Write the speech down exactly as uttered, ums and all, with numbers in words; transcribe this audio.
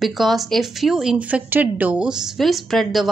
Because a few infected does will spread the